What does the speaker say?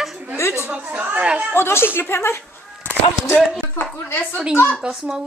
Ut. Å, du var skikkelig pen her. Popkorn er så Flinka som har.